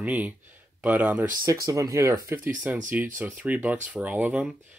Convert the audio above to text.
Me. But there's 6 of them here. They're 50 cents each, so $3 for all of them.